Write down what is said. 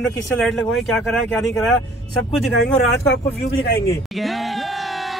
हमने किससे लाइट लगवाई, क्या कराया क्या नहीं कराया, सब कुछ दिखाएंगे और रात को आपको व्यू भी दिखाएंगे।